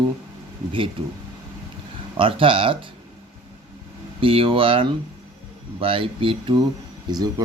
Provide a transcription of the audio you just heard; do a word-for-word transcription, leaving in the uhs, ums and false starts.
V two অর্থাৎ P one by P two is.